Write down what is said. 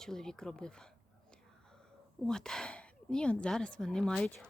Чоловік робив. От. І от зараз вони мають.